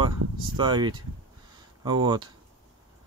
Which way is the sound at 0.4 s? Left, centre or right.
Centre.